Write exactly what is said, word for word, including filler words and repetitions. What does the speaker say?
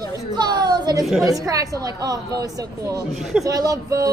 His clothes and his voice cracks. I'm like, oh, Bo is so cool. So I love Bo.